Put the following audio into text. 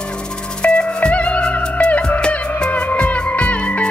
(no speech)